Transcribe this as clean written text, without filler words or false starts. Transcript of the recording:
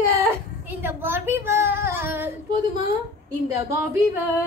இந்த Barbie world. போதுமா? இந்த பார்பி.